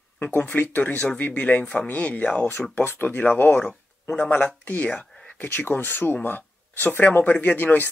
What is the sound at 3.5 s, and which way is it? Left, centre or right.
Speech, left.